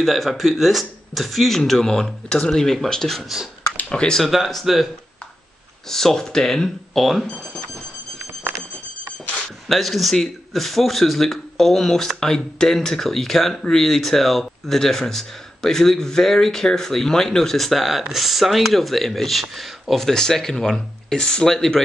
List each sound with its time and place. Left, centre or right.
0.0 s speech: centre
3.9 s a man's voice: centre
4.2 s speech: centre
5.9 s a man's voice: centre
9.7 s a man's voice: centre